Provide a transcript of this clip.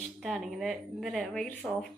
ഇഷ്ടമാണ്. ഇങ്ങനെ എന്താ പറയുക, ഭയങ്കര സോഫ്റ്റ്.